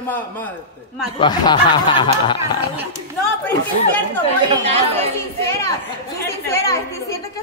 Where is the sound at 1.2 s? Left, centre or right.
Centre.